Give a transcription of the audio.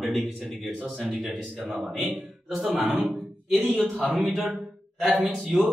100 degree centigrade छ centigrade स्केलमा भने, जस्तो मानौँ यदि यो thermometer, that means यो।